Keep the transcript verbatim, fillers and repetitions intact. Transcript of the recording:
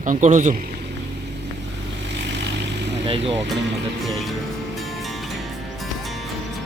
કંકોડો જો ગાઈસ, જો ઓકળી મદદથી આવી ગયો.